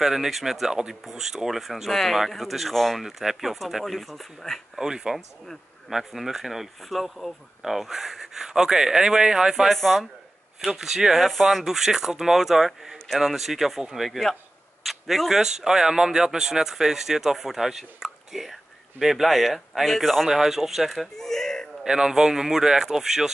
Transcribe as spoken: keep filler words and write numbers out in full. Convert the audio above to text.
Verder niks met uh, al die bullshit oorlog en zo te maken. Nee, Dat is gewoon, dat heb je of dat heb je niet. Olifant voorbij. Olifant? Ja. Maak van de mug geen olifant. Vloog over. Oh. Oké, anyway, high five, Yes. mam. Veel plezier, have fun, doe voorzichtig op de motor. En dan zie ik jou volgende week weer. Ja. Dikke kus. Oh ja, mam die had me zo net gefeliciteerd al voor het huisje. Yeah. Ben je blij, hè? Eindelijk Yes. het andere huis opzeggen. Yeah. En dan woont mijn moeder echt officieel.